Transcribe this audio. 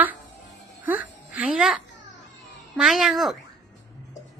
ฮะหายละ มายังลูก